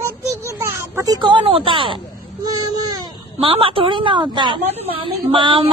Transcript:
पति कौन होता है? मामा। मामा थोड़ी ना होता है। मामा।